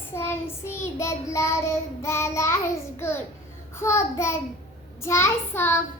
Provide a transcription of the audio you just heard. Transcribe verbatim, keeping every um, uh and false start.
And see that Lord is, the Lord is good. Hope the joys of.